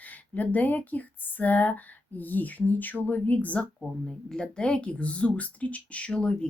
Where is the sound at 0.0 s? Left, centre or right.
Left.